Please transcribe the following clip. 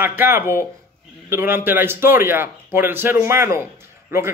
A cabo durante la historia por el ser humano, lo que